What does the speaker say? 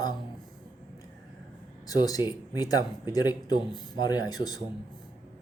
Ang susi, mitam pedirectum Maria Isus hum.